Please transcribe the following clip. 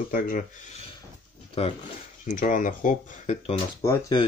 Также. Так, Джоанна Хоп, это у нас платье.